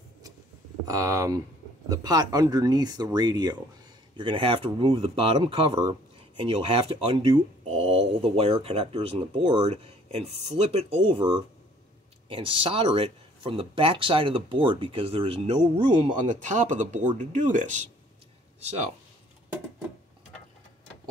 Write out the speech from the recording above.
The pot underneath the radio. You're going to have to remove the bottom cover, and you'll have to undo all the wire connectors in the board and flip it over and solder it from the back side of the board because there is no room on the top of the board to do this. So,